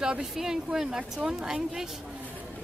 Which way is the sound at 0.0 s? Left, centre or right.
Centre.